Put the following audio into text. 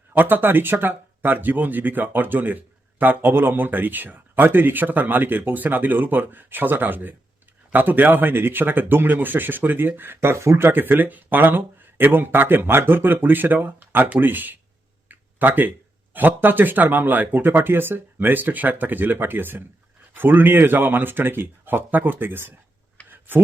অর্থাৎ তার রিক্সাটা তার জীবন জীবিকা অর্জনের তার অবলম্বনটা রিক্সা। হয়তো এই রিক্সাটা তার মালিকের, পৌঁছে না দিলে ওর উপর সাজাটা আসবে। তা তো দেওয়া হয়নি। রিক্সাটাকে দুমড়ে মুচড়ে শেষ করে দিয়ে তার ফুলটাকে ফেলে পাড়ানো এবং তাকে মারধর করে পুলিশে দেওয়া, আর পুলিশ তাকে হত্যা চেষ্টার মামলায় কোর্টে পাঠিয়েছে, ম্যাজিস্ট্রেট সাহেব তাকে জেলে পাঠিয়েছেন। ফুল নিয়ে যাওয়া মানুষটা নাকি হত্যা করতে গেছে। ফুল।